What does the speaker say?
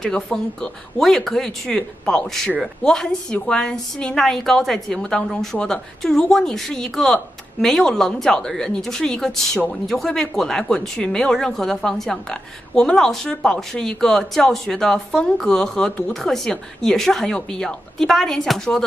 这个风格，我也可以去保持。我很喜欢希林娜依高在节目当中说的，就如果你是一个没有棱角的人，你就是一个球，你就会被滚来滚去，没有任何的方向感。我们老师保持一个教学的风格和独特性也是很有必要的。第八点想说的。